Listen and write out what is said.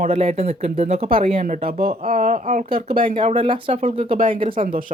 മോഡലായിട്ട് നിൽക്കുന്നത് എന്നൊക്കെ പറയുകയാണ് കേട്ടോ. അപ്പോൾ ആൾക്കാർക്ക് ഭയങ്കര, അവിടെ എല്ലാ സ്റ്റാഫുകൾക്കൊക്കെ ഭയങ്കര സന്തോഷം.